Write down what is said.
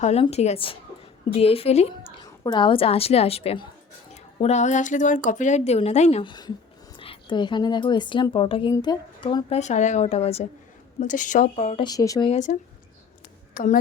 ভাবলাম ঠিক আছে দিয়েই ফেলি, ওর আওয়াজ আসলে আসবে, ওর আওয়াজ আসলে তো আর কপিরাইট দেবে না, তাই না? তো এখানে দেখো এসেছিলাম পরোটা কিনতে, তখন প্রায় 11:30 বাজে। বলছে সব পরোটা শেষ হয়ে গেছে। তো আমরা।